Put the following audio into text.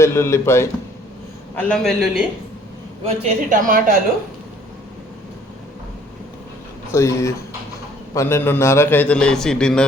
వెల్లుల్లిపాయ, అల్లం వెల్లుల్లి, ఇవి వచ్చేసి టమాటాలు. సో ఈ 12:30కి అయితే లేచి డిన్నర్.